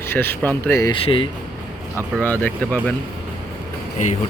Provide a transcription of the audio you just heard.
শেষ প্রান্তে এসেই আপনারা দেখতে পাবেন এই হোটেল।